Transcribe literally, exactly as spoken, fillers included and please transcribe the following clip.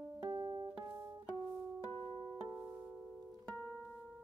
(no speech)